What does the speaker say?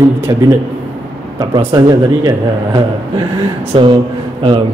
Cabinet. Tak perasan kan tadi kan? So.